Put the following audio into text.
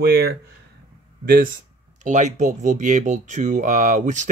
Where this light bulb will be able to withstand.